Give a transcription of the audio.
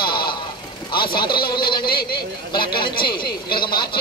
ఆ సెంటర్ లో ఉండేదండి. మరి అక్కడి నుంచి ఇక్కడికి మార్చి.